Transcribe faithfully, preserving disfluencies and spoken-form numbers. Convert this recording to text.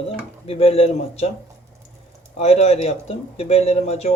Da biberlerimi atacağım. Ayrı ayrı yaptım. Biberlerim acı.